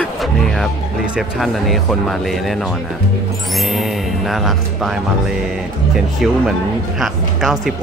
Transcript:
นี่ครับ reception อันนี้คนมาเลแน่นอนนะนี่น่ารักสไตล์มาเลเขียนคิ้วเหมือนหัก 90